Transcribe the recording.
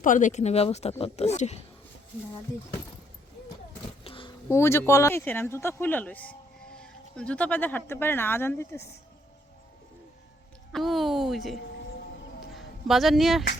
পরে দেখি না ব্যবস্থা করতেছি। ও যে কলা, আমি জুতা খুলে লইছি, জুতা পায়ে হাঁটতে পারি না, আজান দিতেছি। ওই যে বাজার নিয়ে।